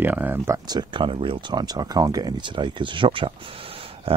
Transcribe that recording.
I am back to kind of real time, so I can't get any today because the shop shut.